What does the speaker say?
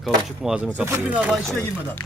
Kauçuk malzeme kaplıyoruz. Sıfır bina daha içine girmeden.